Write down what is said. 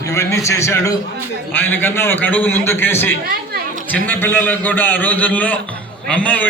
ఇవన్నీ చేశాడు. ఆయన కన్నా ఒక అడుగు ముందుకేసి చిన్న పిల్లలకు కూడా ఆ రోజుల్లో అమ్మ.